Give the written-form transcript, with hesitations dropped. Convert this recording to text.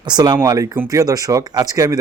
আসসালামু আলাইকুম প্রিয় দর্শক, আজকে আমি